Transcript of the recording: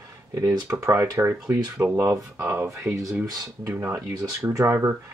It is proprietary. Please, for the love of Jesus, do not use a screwdriver.